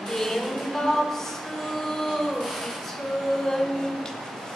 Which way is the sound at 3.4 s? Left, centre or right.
Centre.